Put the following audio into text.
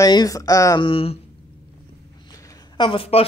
Guys, I have a special.